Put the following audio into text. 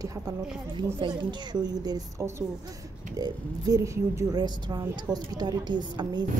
Have a lot of things I didn't show you. There is also a very huge restaurant. Hospitality is amazing.